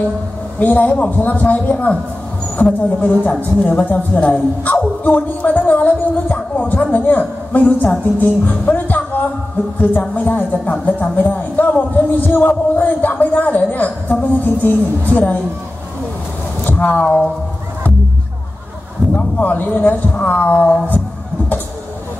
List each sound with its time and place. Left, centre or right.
0.6 s a woman's voice: left
8.7 s music: left
9.8 s a woman's voice: left
16.6 s speech: left
19.1 s a woman's voice: left